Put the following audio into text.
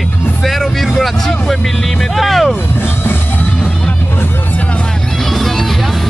0,5 mm. Oh!